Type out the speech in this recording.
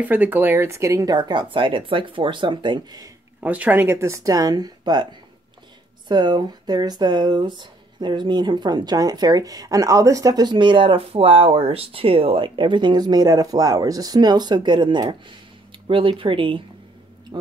For the glare, it's getting dark outside. It's like 4 something. I was trying to get this done, but so there's those. There's me and him from Giant Fairy. And all this stuff is made out of flowers too. Like everything is made out of flowers. It smells so good in there. Really pretty.